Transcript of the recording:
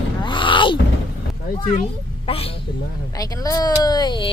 ไป ไปชิน ไป ขึ้นมา ไปกันเลย